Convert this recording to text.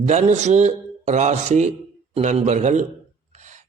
தனுசு ராசி நண்பர்கள்.